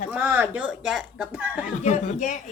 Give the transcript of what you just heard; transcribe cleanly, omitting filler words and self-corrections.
มาเยอะแยะกับ เยอะแยะ